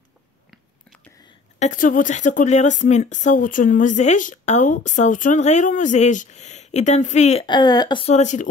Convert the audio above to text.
أكتب تحت كل رسم صوت مزعج أو صوت غير مزعج. إذا في الصورة.